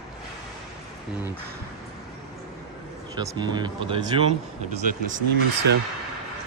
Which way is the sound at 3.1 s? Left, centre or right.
Centre.